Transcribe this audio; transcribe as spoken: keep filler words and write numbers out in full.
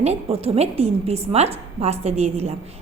প্রথমে তিন পিস মাছ ভাজতে দিয়ে দিলাম।